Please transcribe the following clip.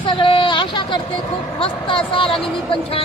सगळे आशा करते खूप मस्त असाल आणि मी पण छान.